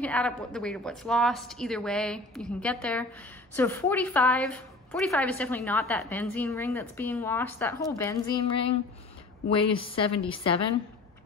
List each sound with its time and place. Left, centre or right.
0.0 s a woman's voice: centre